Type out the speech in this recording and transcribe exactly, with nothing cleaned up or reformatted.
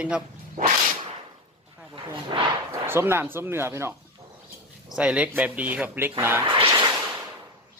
ครับ ราคาบ่แพง สมน้ำสมเนื้อพี่น้อง ใส่เหล็กแบบดีครับเหล็กหนา